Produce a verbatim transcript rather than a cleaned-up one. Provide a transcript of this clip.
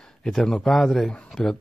Eterno Padre, per